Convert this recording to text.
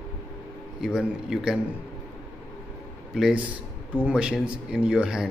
Even you can place two machines in your hand.